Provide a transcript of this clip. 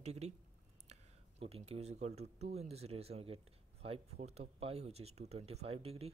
Degree. Putting q is equal to 2 in this relation, we get 5/4 of pi, which is 225 degree.